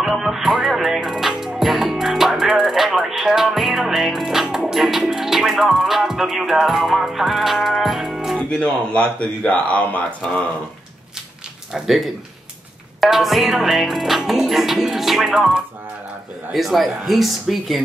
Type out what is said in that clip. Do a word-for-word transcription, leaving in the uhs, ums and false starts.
I'm a free nigga. Yeah. My girl act like she don't need a nigga. Yeah. Even though I'm locked up, you got all my time. Even though I'm locked up, you got all my time. I dig it. I don't need a nigga. He's, he's, Even though I'm Like, it's like he's speaking.